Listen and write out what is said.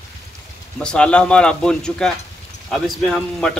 मसाला हमारा भुन चुका है। अब इसमें हम मटर।